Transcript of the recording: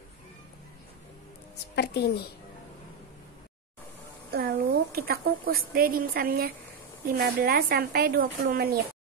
Seperti ini. Lalu kita kukus deh dimsumnya 15-20 menit.